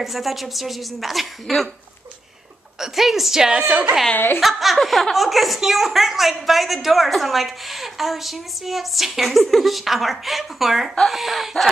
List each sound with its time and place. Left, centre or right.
0.0 s a woman's voice: centre
2.8 s a woman's voice: centre
4.4 s a woman's voice: centre